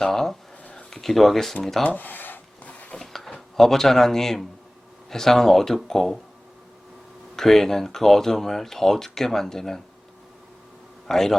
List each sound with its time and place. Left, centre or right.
0.0 s speech: centre
2.0 s a sound: left
2.6 s a sound: left
3.0 s drawer open or close: centre
5.1 s speech: centre
7.3 s speech: centre
11.1 s speech: centre